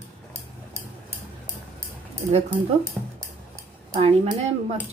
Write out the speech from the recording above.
ଦେଖନ୍ତୁ, ପାଣି ମାନେ।